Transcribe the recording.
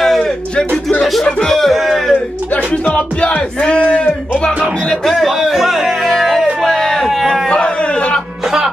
J'ai vu tous les cheveux. Je suis dans la pièce. On va ramener les têtes.